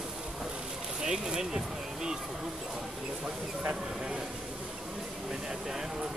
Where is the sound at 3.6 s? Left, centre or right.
Right.